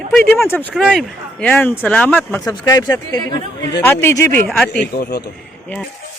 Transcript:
Pwede man subscribe. Yan, salamat. Mag-subscribe sa Ate GB. Ate GB, Ate. Ikaw sa to. Yan.